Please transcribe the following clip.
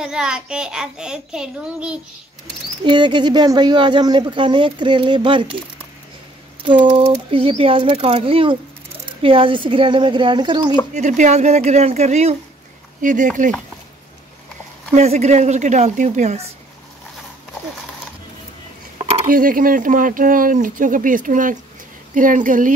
आके ऐसे खेलूंगी। ये देखिए जी बहन भाइयों, आज हमने पकाने हैं करेले भर के। तो ये प्याज मैं काट रही हूँ, प्याज इस ग्राइंडर में ग्राइंड करूँगी। इधर प्याज मैंने ग्राइंड कर रही हूँ, ये देख लें, मैं इसे ग्राइंड करके डालती हूँ प्याज। ये देखिए मैंने टमाटर और मिर्चों का पेस्ट बना ग्राइंड कर लिया।